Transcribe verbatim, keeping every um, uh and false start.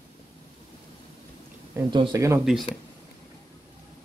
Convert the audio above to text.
Entonces, ¿qué nos dice?